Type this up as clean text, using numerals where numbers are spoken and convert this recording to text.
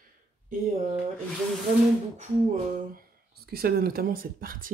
Et j'aime vraiment beaucoup ce que ça donne, notamment cette partie.